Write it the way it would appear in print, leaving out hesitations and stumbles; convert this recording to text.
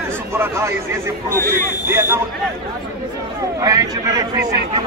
Sungura guys has improved. They are now. Right, the referee says.